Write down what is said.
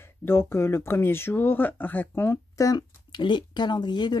Donc le premier jour raconte les calendriers de